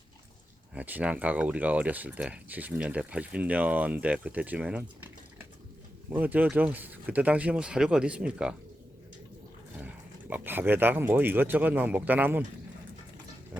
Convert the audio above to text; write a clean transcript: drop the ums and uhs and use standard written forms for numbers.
지난 과거 우리가 어렸을 때 70년대 80년대 그때쯤에는 뭐 그때 당시에 뭐 사료가 어디 있습니까? 막 밥에다가 뭐 이것저것 막 먹다 남은.